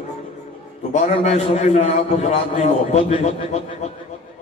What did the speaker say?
تو بہرحال میں سمجھنا آپ حضرات دی محبت ہے۔